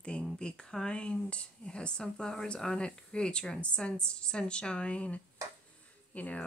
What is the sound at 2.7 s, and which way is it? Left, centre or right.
A woman's voice, centre.